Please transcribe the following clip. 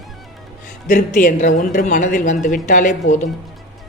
திருப்தி என்ற ஒன்று மனதில் வந்து விட்டாலே போதும்.